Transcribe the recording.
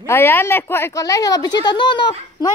Allá en el colegio los bichitos no.